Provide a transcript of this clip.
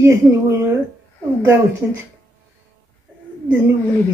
Nniyyat-nwen ḍeggṛem-tent. Ddnub.